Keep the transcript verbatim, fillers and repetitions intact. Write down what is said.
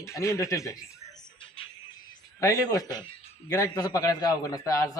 आणि इंडस्ट्रीयलपेक्षा. राहिली गोष्ट गिराईक तसं पकडायचं काय अवघड नसतं. आज.